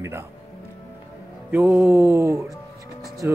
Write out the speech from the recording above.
요.